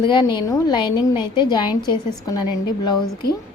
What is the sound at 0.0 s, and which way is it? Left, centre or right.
A woman's voice, centre.